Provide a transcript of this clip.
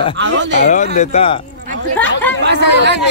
¿A dónde? ¿A dónde está? Pasa adelante.